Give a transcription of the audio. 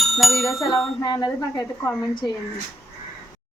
నా వీడియోస్ ఎలా ఉంటున్నాయి అన్నది నాకైతే కామెంట్ చేయండి.